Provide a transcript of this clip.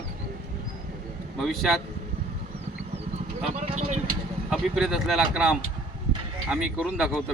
भविष्यात अभिप्रेत असलेला काम आम्ही करून दाखवतो.